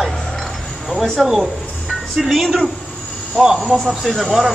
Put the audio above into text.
O bagulho vai ser louco. Cilindro, ó, vou mostrar pra vocês agora.